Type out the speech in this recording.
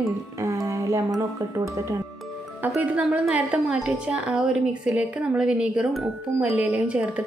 ലെമണും ഒക്കെ ഇട്ട് കൊടുത്തിട്ടുണ്ട്. അപ്പോൾ ഇത് നമ്മൾ നേരത്തെ മാറ്റി വെച്ച ആ ഒരു മിക്സിയിലേക്ക് നമ്മൾ വിനീഗറും ഉപ്പും മല്ലിയിലയും ചേർത്തിട്ട്.